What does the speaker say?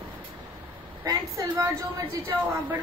Pant salwar जो मर्जी चाहो आप।